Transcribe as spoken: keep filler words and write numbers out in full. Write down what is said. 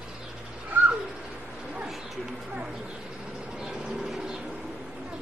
Și cel mai.